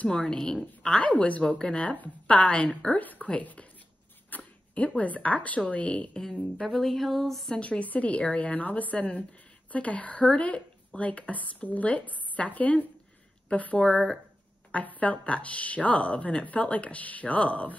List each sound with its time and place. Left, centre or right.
0.1 s speech: centre
1.0 s speech: left
1.4 s speech: left
1.8 s speech: left
2.9 s speech: left
6.8 s speech: centre
7.6 s speech: left
10.3 s a woman's voice: left
13.7 s speech: left
14.7 s speech: left